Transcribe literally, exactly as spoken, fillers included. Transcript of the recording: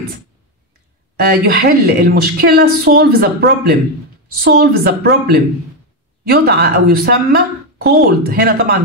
يحل المشكلة solve the problem، solve the problem. يدعى أو يسمى called، هنا طبعا.